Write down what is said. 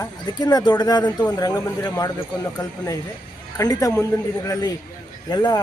ಅದಕ್ಕಿಂತ ದೊಡ್ಡದಾದಂಥ ಒಂದು ರಂಗಮಂದಿರ ಮಾಡಬೇಕು ಅನ್ನೋ ಕಲ್ಪನೆ ಇದೆ. ಖಂಡಿತ ಮುಂದಿನ ದಿನಗಳಲ್ಲಿ ಎಲ್ಲ.